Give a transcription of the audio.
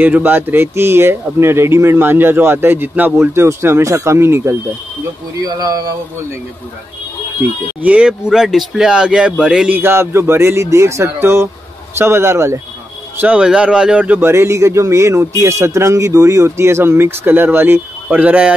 ये जो बात रहती ही है, अपने रेडीमेड मांझा जो आता है जितना बोलते हैं उससे हमेशा कम ही निकलता है। जो पूरी वाला होगा वो बोल देंगे पूरा। ठीक है, ये पूरा डिस्प्ले आ गया है बरेली का। आप जो बरेली देख सकते हो, सब 1000 वाले, सब 1000 वाले। और जो बरेली के जो मेन होती है सतरंगी डोरी होती है, सब मिक्स कलर वाली। और ज़रा यार।